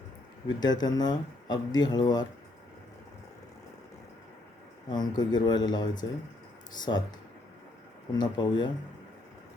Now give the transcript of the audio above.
विद्यार्थ्यांना अगदी हळूवार अंक गिरवायला लावायचं आहे. 7. पुन्हा पाहूया.